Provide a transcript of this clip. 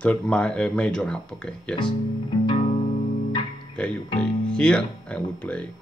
Third major up, okay, yes. Okay, you play here and we play.